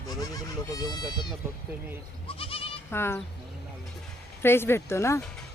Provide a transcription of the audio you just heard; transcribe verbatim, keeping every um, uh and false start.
दररोज इथून लोक घेऊन जातात ना, बघतोय मी. हां, फ्रेश भेटतो ना.